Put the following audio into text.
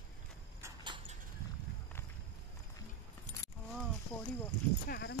ହଁ, ପଡ଼ିବ। ଆର।